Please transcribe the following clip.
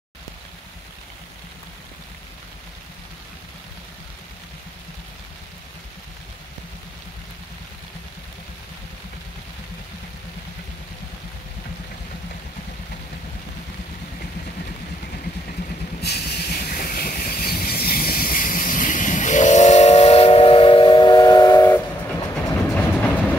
(no speech)